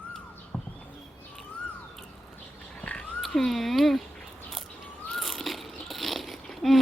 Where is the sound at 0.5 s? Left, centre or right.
Centre.